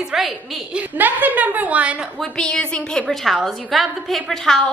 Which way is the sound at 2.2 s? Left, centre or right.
Centre.